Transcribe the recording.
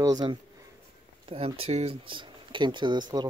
And the M2s came to this little.